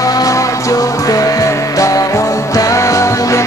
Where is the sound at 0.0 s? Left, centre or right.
Left.